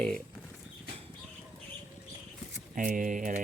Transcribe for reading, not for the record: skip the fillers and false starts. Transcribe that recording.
ไอ้อะไร